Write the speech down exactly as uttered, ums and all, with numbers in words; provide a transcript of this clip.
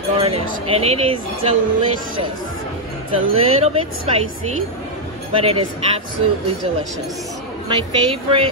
Garnish, and it is delicious. It's a little bit spicy, but it is absolutely delicious. My favorite.